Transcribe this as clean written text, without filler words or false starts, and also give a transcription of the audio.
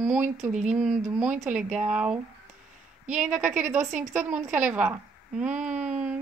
Muito lindo, muito legal. E ainda com aquele docinho que todo mundo quer levar.